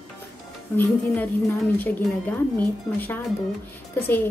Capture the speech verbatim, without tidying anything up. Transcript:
Hindi na rin namin siya ginagamit masyado kasi.